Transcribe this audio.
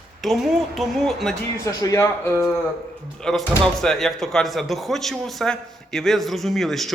Тому надіюся, що я розказав все, як то кажеться, доходчиво все, і ви зрозуміли, що.